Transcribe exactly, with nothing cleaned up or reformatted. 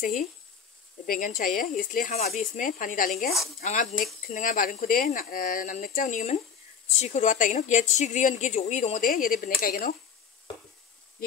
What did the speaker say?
सही बैंगन चाहिए, इसलिए हम अभी इसमें पानी डालेंगे। आंगा बिनेक नंगा बारंको दे namnikja unigimin chiko roataigeno. Ia chi grion ge joi dongode yede binek aigeno.